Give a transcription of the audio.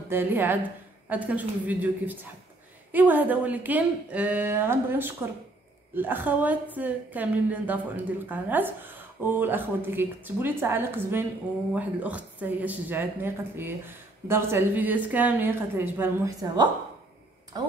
ليه عاد كنشوف الفيديو كيف تحط. ايوا هذا هو اللي كاين. غنبغي نشكر الأخوات كاملين اللي انضافوا عندي القناة، والأخوات اللي كيكتبوا لي تعاليق زوين، وواحد الأخت حتى هي شجعتني قالت لي دارت على الفيديوهات كاملين، قالت لي عجبها المحتوى.